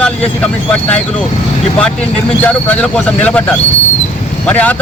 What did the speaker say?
చేసి communist party నాయకులు ఈ పార్టీని నిర్మించారు, ప్రజల కోసం నిలబడ్డారు. మరి ఆ